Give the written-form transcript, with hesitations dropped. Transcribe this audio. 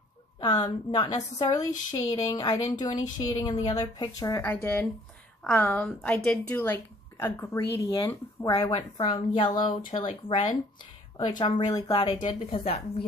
Not necessarily shading. I didn't do any shading in the other picture I did. I did do like a gradient where I went from yellow to like red, which I'm really glad I did because that